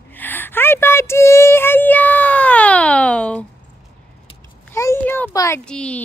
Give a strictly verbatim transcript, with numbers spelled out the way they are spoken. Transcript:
Hi, buddy. Hello. Hello, buddy.